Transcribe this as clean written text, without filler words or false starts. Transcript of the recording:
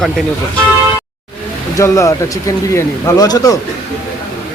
Continue করছি। উজ্জ্বলদা, একটা chicken biryani ভালো আছে তো?